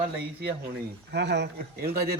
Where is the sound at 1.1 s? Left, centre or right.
Right.